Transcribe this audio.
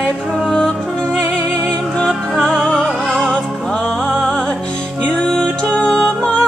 Proclaim the power of God. You do.